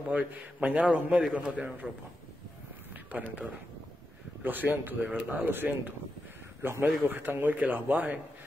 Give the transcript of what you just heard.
Hoy. Mañana los médicos no tienen ropa para entrar. Lo siento, de verdad lo siento. Los médicos que están hoy, que las bajen.